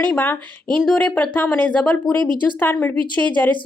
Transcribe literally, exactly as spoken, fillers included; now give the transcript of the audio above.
શ્રેણીમાં ઇન્દોરે પ્રથમ અને જબલપુરે બીજું સ્થાન મેળવ્યું છે, જ્યારે.